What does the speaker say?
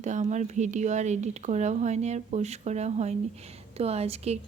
তো আমার ভিডিও আর এডিট করাও হয়নি আর পোস্ট করাও হয়নি। তো আজকে।